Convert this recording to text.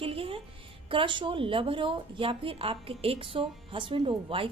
के लिए है, क्रश हो, लवर हो या फिर आपके एक्स हो, हस्बैंड हो, वाइफ।